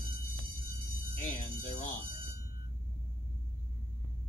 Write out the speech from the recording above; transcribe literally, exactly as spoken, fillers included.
And they're on.